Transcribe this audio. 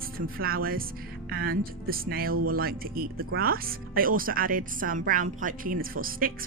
Some flowers, and the snail will like to eat the grass. I also added some brown pipe cleaners for sticks.